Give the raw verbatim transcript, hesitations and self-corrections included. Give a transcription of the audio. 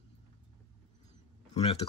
I'm gonna have to